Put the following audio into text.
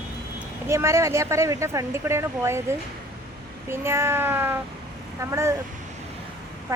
വലിയമാരെ വലിയപ്പരെ വീടിന്റെ ഫ്രണ്ടിൽ കൂടെയാണ് പോയത്. പിന്നെ നമ്മൾ.